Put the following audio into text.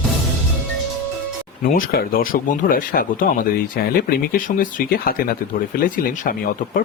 নমস্কার দর্শক বন্ধুরা, স্বাগত আমাদের এই চ্যানেলে। প্রেমিকের সঙ্গে স্ত্রীকে হাতে নাতে ধরে ফেলেছিলেন স্বামী, অতঃপর।